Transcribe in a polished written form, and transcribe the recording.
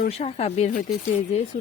শাখা বের হইতেছে, যে।